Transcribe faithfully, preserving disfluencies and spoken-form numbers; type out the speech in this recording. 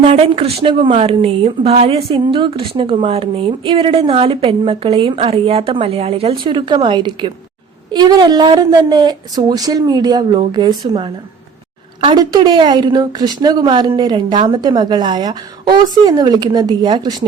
നടൻ കൃഷ്ണകുമാറിനെയും ഭാര്യ സിന്ധു കൃഷ്ണകുമാറിനെയും ഇവരുടെ നാല് പെൺമക്കളെയും അറിയാത്ത മലയാളികൾ ചുരുക്കമായിരിക്കും. ഇവരെല്ലാവരും തന്നെ സോഷ്യൽ മീഡിയ വ്ലോഗേഴ്സുമാണ്. അടുത്തിടെയായിരുന്നു കൃഷ്ണകുമാറിന്റെ രണ്ടാമത്തെ മകളായ ഓസി എന്ന് വിളിക്കുന്ന ദിയ കൃഷ്ണ.